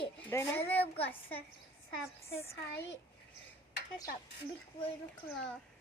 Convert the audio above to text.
ด้วยนะ อย่าลืมกด subscribe ให้กับบิ๊กเวนะครับ